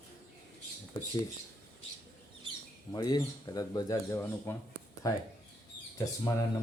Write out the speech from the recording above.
પછી મળીએ, કદાચ બજાર જવાનું પણ થાય. ચશ્માના.